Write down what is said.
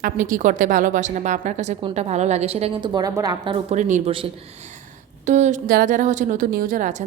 আপনি কি করতে ভালোবাসেন বা আপনার কাছে কোনটা ভালো লাগে সেটা কিন্তু বরাবর আপনার উপরে নির্ভরশীল। তো যারা যারা হচ্ছে নতুন ইউজার আছেন।